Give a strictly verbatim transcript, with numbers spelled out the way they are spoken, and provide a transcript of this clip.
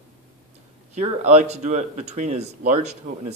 Here, I like to do it between his large toe and his